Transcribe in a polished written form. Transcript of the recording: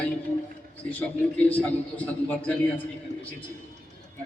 সেই স্বপ্নকে স্বাগত সাধুবাদ জানিয়ে আজকে এখানে এসেছি।